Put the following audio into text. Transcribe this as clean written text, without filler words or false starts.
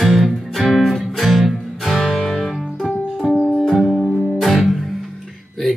There you